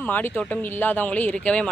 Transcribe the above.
மாடி தோட்டம் இல்லாதவங்களே இருக்கவே.